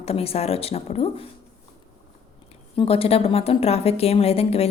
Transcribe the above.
మొత్తం ఈసారి వచ్చినప్పుడు. ఇంకొచ్చేటప్పుడు మాత్రం ట్రాఫిక్ ఏం లేదు. ఇంక.